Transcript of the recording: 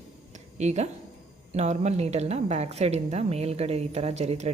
ಈಗ normal ನೀಡಲ್ನ back ಸೈಡಿಂದ ಮೇಲ್ಗಡೆ ಈ ಥರ ಜರಿ ಥ್ರೆಡ್.